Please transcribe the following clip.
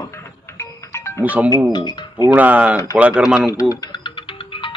ମୁଁ ସବୁ ପୁରୁଣା କଳାକାରମାନଙ୍କୁ।